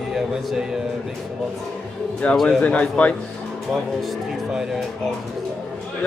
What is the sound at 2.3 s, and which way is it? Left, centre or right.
Speech, centre.